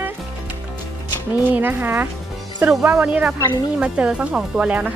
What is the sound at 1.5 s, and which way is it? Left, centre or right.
Speech, right.